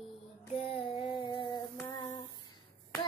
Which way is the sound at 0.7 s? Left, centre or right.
Left.